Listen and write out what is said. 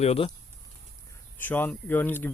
Oluyordu. Şu an gördüğünüz gibi.